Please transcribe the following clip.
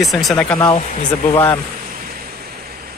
Подписываемся на канал, не забываем.